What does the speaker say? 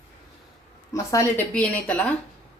ಮಸಾಲೆ ಡಬ್ಬಿ ಏನೈತಲ್ಲ.